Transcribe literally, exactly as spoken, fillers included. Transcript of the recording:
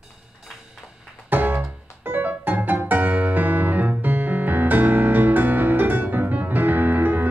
(no speech)